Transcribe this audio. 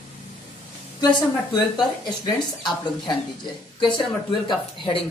Question number 12 पर students आप लोग ध्यान दीजिए। क्वेश्चन नंबर 12 का हेडिंग।